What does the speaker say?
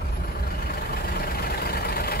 (no speech)